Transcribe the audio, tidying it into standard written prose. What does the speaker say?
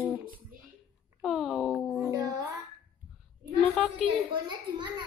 Oh. Nah, kaki. Di mana?